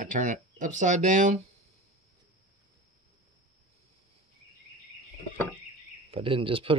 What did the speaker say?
I turn it upside down. If I didn't just put